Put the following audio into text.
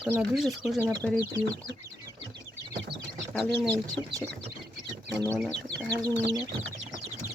Вона дуже схожа на перепілку. Але в неї чубчик, вона така гарнюня.